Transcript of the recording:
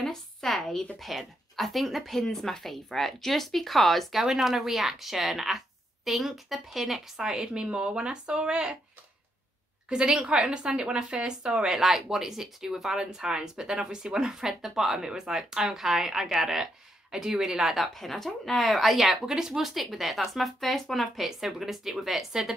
I'm gonna say the pin. I think the pin's my favourite, just because going on a reaction, I think the pin excited me more when I saw it, because I didn't quite understand it when I first saw it, like what is it to do with Valentine's? But then obviously when I read the bottom, it was like, okay, I get it. I do really like that pin. I don't know. Yeah, we'll stick with it. That's my first one I've picked, so we're gonna stick with it. So the